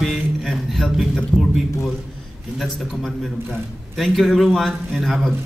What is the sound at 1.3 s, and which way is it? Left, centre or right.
Speech, centre.